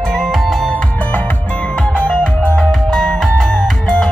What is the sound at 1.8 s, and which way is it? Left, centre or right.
Music, centre.